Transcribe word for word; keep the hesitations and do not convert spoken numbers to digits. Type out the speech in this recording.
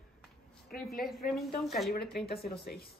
Rifle Remington calibre treinta cero seis.